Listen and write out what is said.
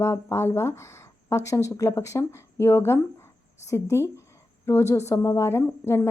పాల్వ, పక్షం శుక్లపక్షం, యోగం సిద్ధి, రోజు సోమవారం. జన్మ.